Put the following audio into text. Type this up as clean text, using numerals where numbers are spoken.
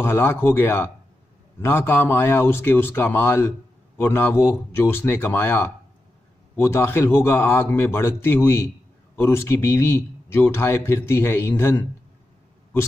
हलाक हो गया, ना काम आया उसके उसका माल और ना वो जो उसने कमाया। वो दाखिल होगा आग में भड़कती हुई और उसकी बीवी जो उठाए फिरती है ईंधन।